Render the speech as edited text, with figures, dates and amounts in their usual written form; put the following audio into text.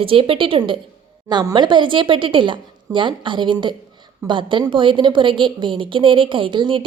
പരിചയപ്പെട്ടിട്ടുണ്ട്. നമ്മൾ പരിചയപ്പെട്ടിട്ടില്ല. ഞാൻ അരവിന്ദ്. ഭദ്രൻ പോയതിനു പുറകെ വേണിക്ക് നേരെ കൈകൾ നീട്ടി.